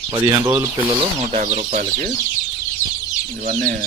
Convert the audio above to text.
15 రోజుల పిల్లలు 150 రూపాయలకి. ఇవన్నీ.